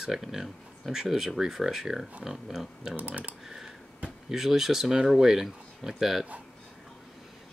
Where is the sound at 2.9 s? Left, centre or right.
Right.